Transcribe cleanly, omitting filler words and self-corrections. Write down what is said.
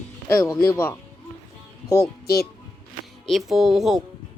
เออ ผมลืมบอก 6 7 F4 6